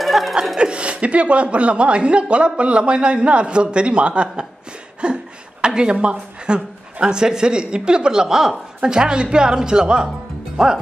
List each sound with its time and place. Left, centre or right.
0.0 s chuckle: centre
0.6 s a woman's voice: right
5.0 s a sound: right
5.7 s a woman's voice: right